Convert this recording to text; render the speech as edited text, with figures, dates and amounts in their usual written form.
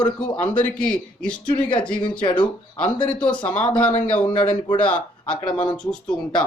వరకు అందరికీ ఇష్టునిగా జీవించాడు, అందరితో సమాధానంగా ఉన్నాడని కూడా అక్కడ మనం చూస్తూ ఉంటాం.